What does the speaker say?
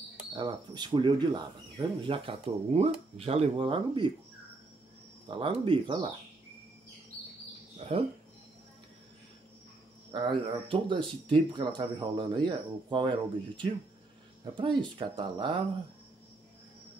Ela escolheu de lava, tá vendo? Já catou uma, já levou lá no bico. Tá lá no bico, olha lá. Tá vendo? Todo esse tempo que ela estava enrolando aí, qual era o objetivo? É para isso, catar lava.